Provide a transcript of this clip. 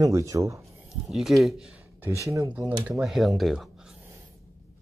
거 있죠. 이게 되시는 분한테만 해당돼요.